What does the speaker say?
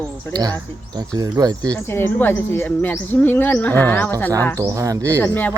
ก็เลยว่าสิ จังสิได้รวยติ จังสิได้รวย จังสิแม่จังสิมีเงินมาหา ว่าซั่นว่า ต้องสามตัวเท่านั้นติ ว่าซั่นแม่